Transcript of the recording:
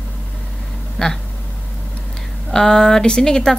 Nah, di sini kita